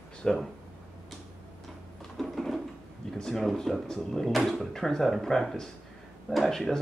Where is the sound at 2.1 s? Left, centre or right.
Centre.